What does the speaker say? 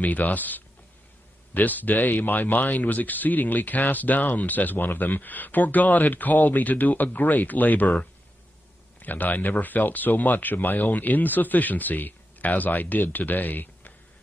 Me thus. This day my mind was exceedingly cast down, says one of them, for God had called me to do a great labor, and I never felt so much of my own insufficiency as I did today.